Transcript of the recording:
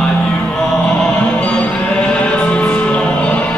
You all of this in store.